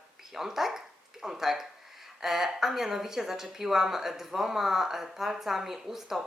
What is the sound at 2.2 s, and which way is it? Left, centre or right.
A woman's voice, centre.